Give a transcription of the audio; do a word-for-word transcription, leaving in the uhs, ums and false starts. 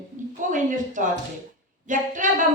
Ніколи й не стати. Як треба.